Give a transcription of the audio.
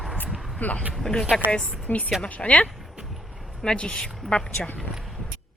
No, także taka jest misja nasza, nie? Na dziś babcia.